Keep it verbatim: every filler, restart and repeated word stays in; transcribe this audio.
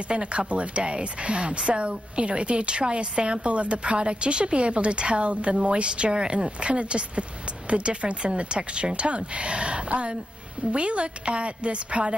Within a couple of days. Yeah. So, you know, if you try a sample of the product, you should be able to tell the moisture and kind of just the, the difference in the texture and tone. Um, we look at this product.